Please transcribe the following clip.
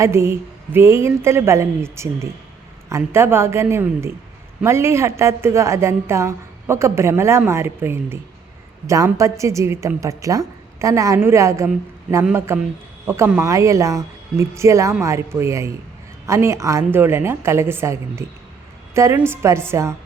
అది వేయింతలు బలం ఇచ్చింది. అంతా బాగానే ఉంది. మళ్ళీ హఠాత్తుగా అదంతా ఒక భ్రమలా మారిపోయింది. దాంపత్య జీవితం పట్ల తన అనురాగం, నమ్మకం ఒక మాయలా, మిథ్యలా మారిపోయాయి అనే ఆందోళన కలగసాగింది. తరుణ్ స్పర్శ.